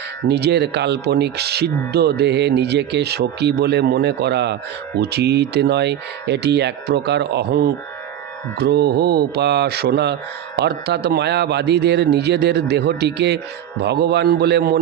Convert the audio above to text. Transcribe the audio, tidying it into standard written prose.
নিজের কাল্পনিক সিদ্ধ দেহে নিজেকে সখী বলে মনে করা উচিত নয়। এটি এক প্রকার অহংগ্রহ উপাসনা, অর্থাৎ মায়াবাদীদের নিজেদের দেহটিকে ভগবান বলে মনে।